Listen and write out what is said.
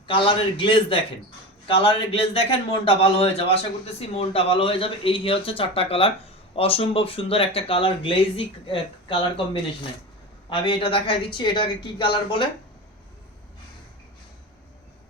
কালারের গ্লেজ দেখেন, কালারের গ্লেজ দেখেন, মনটা ভালো হয়ে যাবে। আশা করতেছি মনটা ভালো হয়ে যাবে। এই হচ্ছে চারটা কালার, অসম্ভব সুন্দর একটা colour, glazy colour কম্বিনেশনে। আমি এটা দেখাই দিচ্ছি, এটাকে কি কালার বলে?